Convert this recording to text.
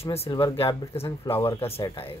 इसमें silver gap bit के संग फ्लावर का सेट आएगा।